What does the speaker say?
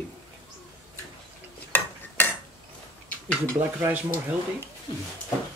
Is the black rice more healthy?